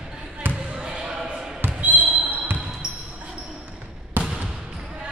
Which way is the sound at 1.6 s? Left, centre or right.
Right.